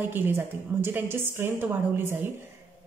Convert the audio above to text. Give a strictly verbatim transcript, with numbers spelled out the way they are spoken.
केले जातील, म्हणजे त्यांची स्ट्रेंथ वाढवली जाईल.